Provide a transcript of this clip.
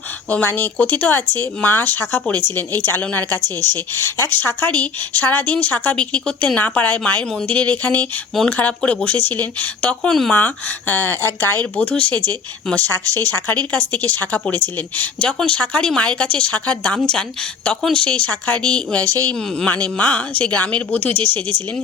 মানে কথিত আছে মা শাখা পড়েছিলেন এই চালনার কাছে এসে। এক শাখারি সারাদিন শাখা বিক্রি করতে না পারায় মায়ের মন্দিরের এখানে মন খারাপ করে বসেছিলেন। তখন মা এক গায়ের বধূ সেজে সেই শাখারির কাছ থেকে শাখা পড়েছিলেন। যখন শাখারি মায়ের কাছে শাখার দাম চান, তখন সেই শাখারি সেই মানে মা সেই গ্রামের বধূ যে সেজেছিলেন।